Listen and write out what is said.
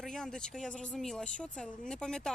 Трояндочка, я зрозуміла, що це, не пам'ятаю.